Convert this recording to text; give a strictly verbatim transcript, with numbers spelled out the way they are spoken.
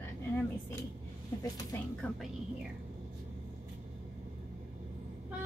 And let me see if it's the same company here.